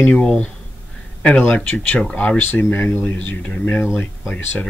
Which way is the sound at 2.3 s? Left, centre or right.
Left.